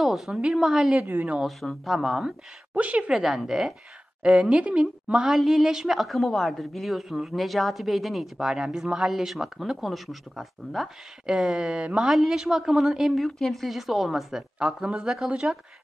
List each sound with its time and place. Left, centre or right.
0.0 s a woman's voice: centre
1.0 s speech: right
1.4 s a woman's voice: centre
2.7 s a woman's voice: right
3.1 s a woman's voice: centre
4.2 s a woman's voice: centre
11.2 s a woman's voice: centre
14.6 s a woman's voice: centre